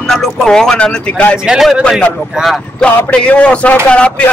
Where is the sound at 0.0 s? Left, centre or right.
Centre.